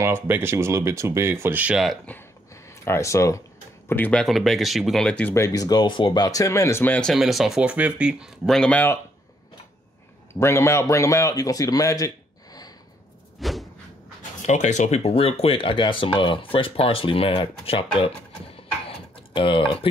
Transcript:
Off. Baking sheet was a little bit too big for the shot. All right, so put these back on the baking sheet. We're gonna let these babies go for about 10 minutes, man. 10 minutes on 450. Bring them out. Bring them out, bring them out. You're gonna see the magic. Okay, so people, real quick, I got some fresh parsley, man. I chopped up.